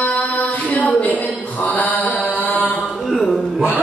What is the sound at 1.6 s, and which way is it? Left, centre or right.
Mantra, left.